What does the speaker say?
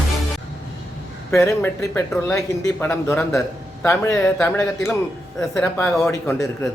பெரும் வெற்றி பெற்றுள்ள ஹிந்தி படம் துரந்தர் தமிழகத்திலும் சிறப்பாக ஓடிக்கொண்டிருக்கிறது.